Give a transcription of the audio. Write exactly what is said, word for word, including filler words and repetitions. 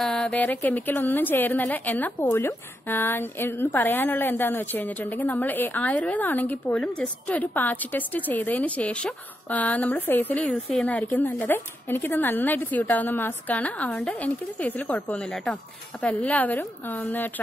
വേറെ കെമിക്കൽ ഒന്നും ചേരുന്നില്ല. എന്നാൽ പോലും എന്ന് പറയാനുള്ള എന്താന്ന് വെച്ച് കഴിഞ്ഞിട്ടുണ്ടെങ്കിൽ നമ്മൾ ആയുർവേദം ആണെങ്കിൽ പോലും ജസ്റ്റ് ഒരു പാച്ച് ടെസ്റ്റ് ചെയ്തതിന് ശേഷം നമ്മൾ ഫേസിൽ യൂസ് ചെയ്യുന്നതായിരിക്കും നല്ലത്. എനിക്കിത് നന്നായിട്ട് സ്യൂട്ടാവുന്ന മാസ്കാണ്, അതുകൊണ്ട് എനിക്കിത് ഫേസിൽ കുഴപ്പമൊന്നുമില്ല കേട്ടോ. അപ്പൊ എല്ലാവരും ഒന്ന് ട്രൈ.